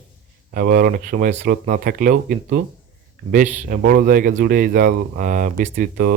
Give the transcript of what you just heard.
আবার অনেক সময় স্রোত না থাকলেও কিন্তু বেশ বড় জায়গা জুড়ে এই জাল বিস্তৃত।